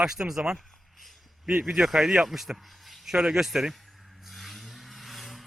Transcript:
Açtığım zaman bir video kaydı yapmıştım. Şöyle göstereyim.